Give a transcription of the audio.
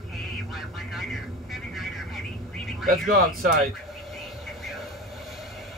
Let's go outside.